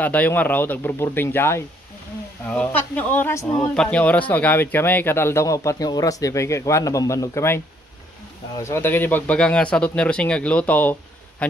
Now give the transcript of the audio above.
Adayo nga raw, agburburding jay. Oo. 4 nga oras no. Oh, 4 nga oras no, agawid kami. Kada aldaw nga 4 nga oras, di pa kuan, nabambannog kami. So, dagiti bagbaga nga sadut ni Rosing agluto.